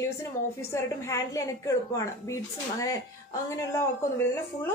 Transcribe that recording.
യൂസിനും ഓഫീസുകാരായിട്ടും handle ചെയ്യാനൊക്കെ എളുപ്പമാണ്. ബീഡ്സും അങ്ങനെയുള്ള വർക്കൊന്നും വരുന്നില്ല. ഫുള്ള്.